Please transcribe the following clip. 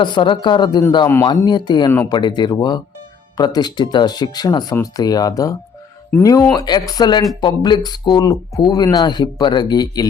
ಸರಕಾರದಿಂದ ಮಾನ್ಯತೆಯನ್ನು ಪಡೆದಿರುವ ಪ್ರತಿಷ್ಠಿತ ಶಿಕ್ಷಣ ಸಂಸ್ಥೆಯಾದ new excellent public school, ಹೂವಿನ ಹಿಪ್ಪರಗಿ.